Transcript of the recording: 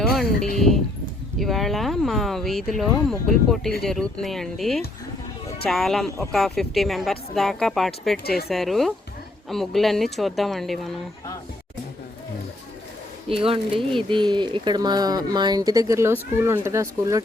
Hello అండి, ఇవాళ మా వీధిలో ముగ్గుల పోటీలు జరుగుతున్నాయండి. చాలా ఒక 50 మెంబర్స్ దాకా పార్టిసిపేట్ చేశారు. ఆ ముగ్గులన్నీ చూద్దామండి మనం. ఇగోండి, ఇది ఇక్కడ మా ఇంటి దగ్గరలో స్కూల్ ఉంటుంది. ఆ స్కూల్లో.